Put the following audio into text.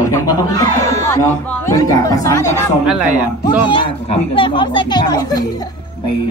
เนาะ เพิ่นก็ประสานกับซอ อะไรอะ ตลอดที่ผ่านมา ก็คุยกันว่าว่าสิพาน้องไป